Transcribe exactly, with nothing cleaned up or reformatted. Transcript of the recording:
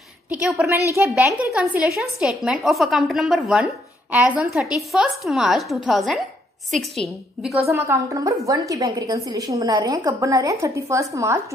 ठीक है, ऊपर मैंने लिखा है bank reconciliation statement of account number one as on thirty first March two thousand sixteen, because हम account number one की बैंक रिकंसिलिएशन बना रहे हैं। कब बना रहे हैं? Thirty first March.